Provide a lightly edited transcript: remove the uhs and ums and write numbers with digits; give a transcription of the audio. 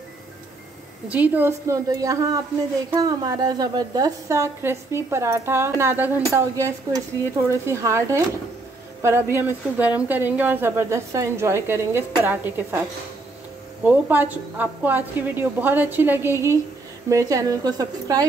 जी दोस्तों, तो यहाँ आपने देखा हमारा ज़बरदस्त सा क्रिस्पी पराठा। आधा घंटा हो गया इसको, इसलिए थोड़ी सी हार्ड है, पर अभी हम इसको गर्म करेंगे और ज़बरदस्त सा एंजॉय करेंगे इस पराठे के साथ। होप आज आपको आज की वीडियो बहुत अच्छी लगेगी। मेरे चैनल को सब्सक्राइब।